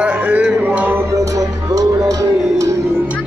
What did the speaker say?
Et moi de notre beau.